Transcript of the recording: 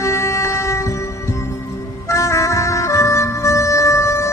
(no speech)